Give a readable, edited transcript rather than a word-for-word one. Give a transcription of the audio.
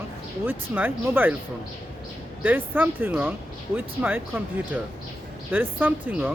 With my mobile phone. There is something wrong with my computer. There is something wrong.